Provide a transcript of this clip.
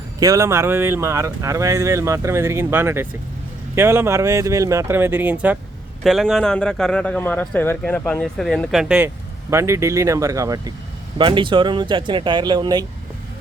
కేవలం 60,000, 65,000 మాత్రమే తిరిగింది. బానటేసి కేవలం 65,000 మాత్రమే తిరిగింది సార్. తెలంగాణ, ఆంధ్ర, కర్ణాటక, మహారాష్ట్ర ఎవరికైనా పనిచేస్తుంది. ఎందుకంటే బండి ఢిల్లీ నెంబర్ కాబట్టి. బండి షోరూమ్ నుంచి వచ్చిన టైర్లే ఉన్నాయి.